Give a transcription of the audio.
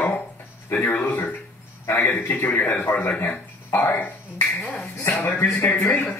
Then you're a loser. And I get to kick you in your head as hard as I can. All right. Yeah. Sounds like a piece of cake to me.